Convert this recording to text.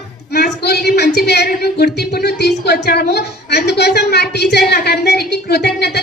మా స్కూల్కి మంచి పేరును, గుర్తింపును తీసుకొచ్చాము. అందుకోసం మా టీచర్లకు అందరికీ కృతజ్ఞత.